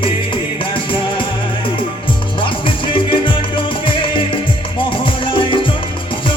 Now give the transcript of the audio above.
আশায়। রাত জেগে নাটকের মহড়ায়।